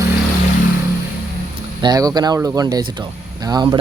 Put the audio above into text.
ബാഗൊക്കെ ഞാൻ ഉള്ളിൽ കൊണ്ടുവച്ചിട്ടോ. ഞാൻ ഇവിടെ.